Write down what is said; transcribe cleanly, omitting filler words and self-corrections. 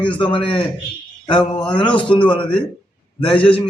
ఇస్తామనే వాదన వస్తుంది వాళ్ళది. దయచేసి.